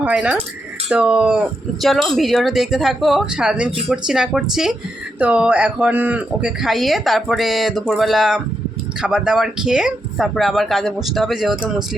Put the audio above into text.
হয় না। তো চলো ভিডিওটা দেখতে থাকো, সারাদিন কী করছি না করছি। তো এখন ওকে খাইয়ে তারপরে দুপুরবেলা খাবার দাবার খেয়ে তারপরে আবার কাজে বসতে হবে, যেহেতু মুসলিম।